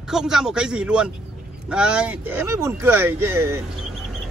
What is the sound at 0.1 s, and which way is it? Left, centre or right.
Speech, centre.